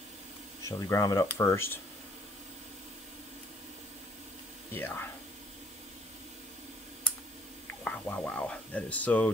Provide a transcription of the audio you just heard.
Shove the grommet up first. Yeah. Wow, wow, wow. That is so